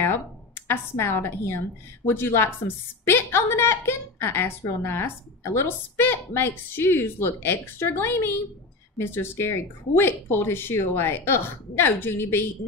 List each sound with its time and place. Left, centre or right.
0.0 s a woman's voice: left